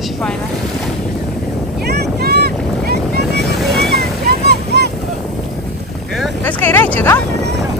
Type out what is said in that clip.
Și faină. Vezi că e rece, da?